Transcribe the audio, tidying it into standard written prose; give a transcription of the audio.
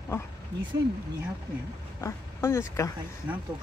あ、2200円。あ、そうですか。はい、なんとか。